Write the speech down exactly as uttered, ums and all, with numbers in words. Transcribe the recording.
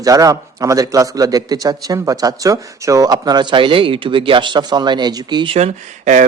যারা আমাদের ক্লাসগুলো দেখতে চাচ্ছেন বা চাচ্ছ, সো আপনারা চাইলে ইউটিউবে গিয়ে আশরাফস অনলাইন এডুকেশন।